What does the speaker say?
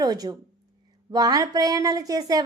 రోజు. వాహన ప్రయాణాలు చేసే